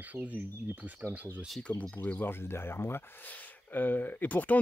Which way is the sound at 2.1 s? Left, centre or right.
Left.